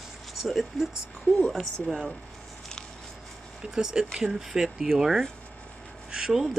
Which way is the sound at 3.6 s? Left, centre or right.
Centre.